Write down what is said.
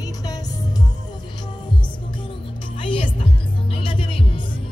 Ahí está, ahí la tenemos.